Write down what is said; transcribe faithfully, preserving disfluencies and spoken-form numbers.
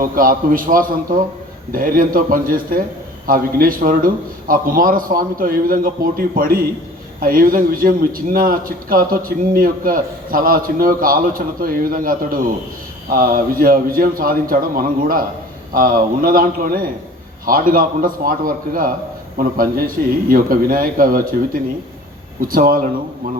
ఒక ఆత్మవిశ్వాసంతో, ధైర్యంతో పనిచేస్తే ఆ విఘ్నేశ్వరుడు ఆ కుమారస్వామితో ఏ విధంగా పోటీ పడి ఆ ఏ విధంగా విజయం, చిన్న చిట్కాతో, చిన్న యొక్క సలహా, చిన్న యొక్క ఆలోచనతో ఏ విధంగా అతడు ఆ విజయ విజయం సాధించాడో, మనం కూడా ఆ ఉన్న దాంట్లోనే హార్డ్ కాకుండా స్మార్ట్ వర్క్గా మనం పనిచేసి ఈ యొక్క వినాయక చవితిని, ఉత్సవాలను మనం.